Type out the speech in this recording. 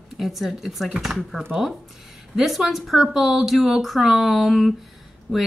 It's like a true purple. This one's purple duochrome with